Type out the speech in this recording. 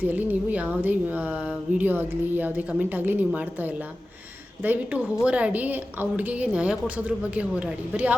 ನೀವು ಯಾವುದೇ ವಿಡಿಯೋ ಆಗಲಿ, ಯಾವುದೇ ಕಮೆಂಟ್ ಆಗಲಿ ನೀವು ಮಾಡ್ತಾ ಇಲ್ಲ. ದಯವಿಟ್ಟು ಹೋರಾಡಿ, ಆ ಹುಡುಗಿಗೆ ನ್ಯಾಯ ಕೊಡಿಸೋದ್ರ ಬಗ್ಗೆ ಹೋರಾಡಿ. ಬರೀ ಆ.